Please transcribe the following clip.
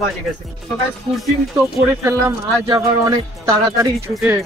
বাজে গেছে। তো গাইস কুর্পিং তো করে ফেললাম, আজ আবার অনেক তাড়াতাড়ি ছুটে।